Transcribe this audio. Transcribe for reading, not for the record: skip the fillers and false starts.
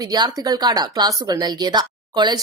വിദ്യാർത്ഥികൾക്കാണ് ക്ലാസുകൾ നൽകിയത്. കോളേജ്.